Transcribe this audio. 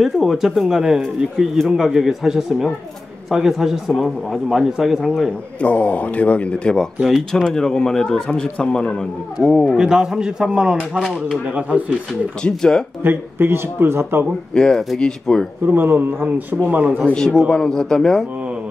그래도 어쨌든 간에 이런 가격에 사셨으면, 싸게 사셨으면 아주 많이 싸게 산 거예요. 대박인데, 대박. 그냥 2,000원이라고만 해도 33만 원 아니에요. 오. 나 33만 원에 사라고 그래도 내가 살 수 있으니까. 진짜요? 120불 샀다고? 예, 120불. 그러면은 한 15만 원 샀으니까. 한 15만 원 샀다면?